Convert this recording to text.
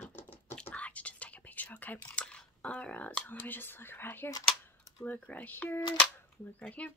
I like to just take a picture, okay? Alright, so let me just look right here. Look right here. Look right here.